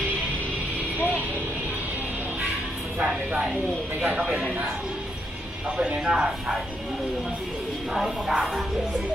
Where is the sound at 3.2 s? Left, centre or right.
Centre.